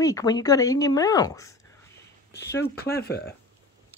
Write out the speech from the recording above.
When you got it in your mouth. So clever.